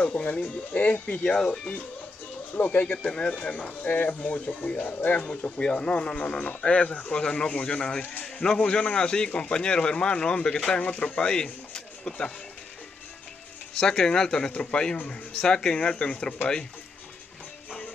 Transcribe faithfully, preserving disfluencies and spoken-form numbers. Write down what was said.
Con el indio, es pillado y lo que hay que tener, hermano, es mucho cuidado, es mucho cuidado. No, no, no, no, no, esas cosas no funcionan así. No funcionan así, compañeros, hermanos, hombre, que están en otro país. Puta. Saquen alto a nuestro país, hombre. Saquen alto a nuestro país.